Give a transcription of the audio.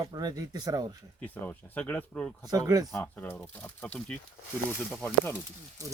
वापरण्याची ही तिसरा वर्ष आहे. तिसरा वर्ष आहे. सगळ्याच प्रोडक्ट? सगळेच. हां, सगळ्यावर वापर. आता तुमची तुरीवर सुद्धा फवारणी चालू होती.